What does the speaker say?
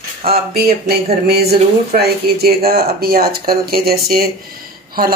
आप भी अपने घर में ज़रूर ट्राई कीजिएगा। अभी आजकल के जैसे।